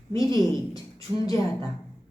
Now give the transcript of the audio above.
Mediate, 중재하다.